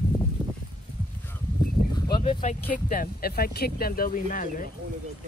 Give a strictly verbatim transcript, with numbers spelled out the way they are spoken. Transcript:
What if I kick them? If I kick them, they'll be mad, right?